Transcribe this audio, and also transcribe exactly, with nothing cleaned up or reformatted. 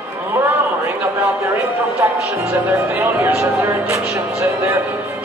Murmuring about their imperfections and their failures and their addictions and their